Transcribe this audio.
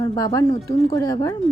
বাবা নতুন করে আবার।